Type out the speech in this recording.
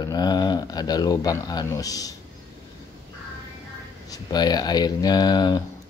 Karena ada lubang anus supaya airnya.